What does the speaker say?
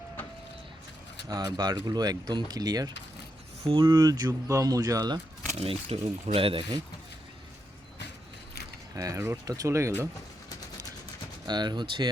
আর বারগুলো একদম ক্লিয়ার, ফুল জুব্বা মোজাওয়ালা। আমি একটু ঘোরায় দেখাই। হ্যাঁ, রোডটা চলে গেল। আর হচ্ছে।